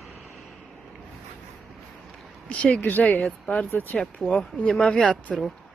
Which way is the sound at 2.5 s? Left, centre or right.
Centre.